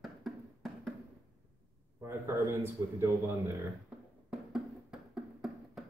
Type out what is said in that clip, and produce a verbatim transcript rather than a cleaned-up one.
Five carbons with the double bond there.